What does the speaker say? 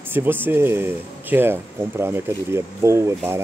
Se você quer comprar mercadoria boa, barata,